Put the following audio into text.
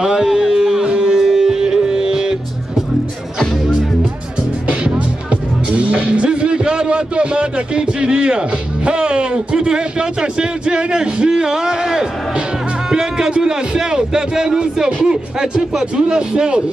Aê! Desligaram a tomada, quem diria? Oh, o cu do Refel tá cheio de energia, aê! Pior que a Duracell, tá vendo o seu cu? É tipo a Duracell.